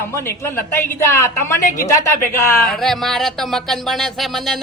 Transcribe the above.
અમને એકલા નતા કીધા, તમને કીધા તા ભેગા. અરે મારે તો મકાન બને છે, મને.